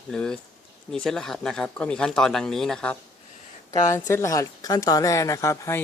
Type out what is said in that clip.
หรือรีเซ็ตรหัสนะครับ ก็มีขั้นตอนดังนี้นะครับ การเซตรหัสขั้นตอนแรกนะครับ ให้